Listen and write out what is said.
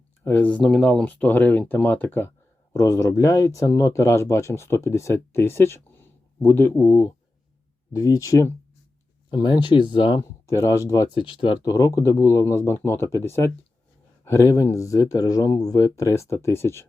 З номіналом 100 гривень тематика розробляється, но тираж бачимо 150 тисяч, буде у двічі менший за тираж 24 року, де була у нас банкнота 50 гривень з тиражом в 300 тисяч.